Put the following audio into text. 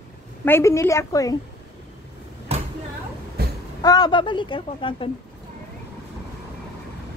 May binili ako eh. Oo, babalik ako kanton.